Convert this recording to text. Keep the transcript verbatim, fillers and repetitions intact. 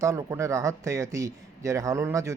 લોકોને રાહત થઈ હતી. જ્યારે હાલોલના.